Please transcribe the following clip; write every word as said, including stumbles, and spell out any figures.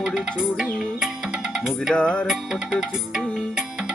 മുടി ചൂടി മുകിലാരപ്പൊട്ട് ചുറ്റി.